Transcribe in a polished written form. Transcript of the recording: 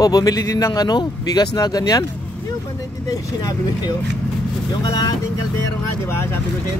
Oh, bumili din ng ano, bigas na ganyan. Hindi mo ba naintindihan yung sinabi ko sa'yo? Yung kalahating kaldero nga, di ba? Sabi ko sa'yo,